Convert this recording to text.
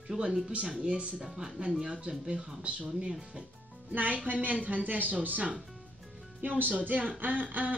如果你不想噎死的话，那你要准备好熟面粉。拿一块面团在手上，用手这样按按。